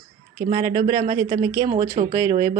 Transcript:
કે મારા ડબરામાંથી તમે કેમ ઓછો કર્યો એ.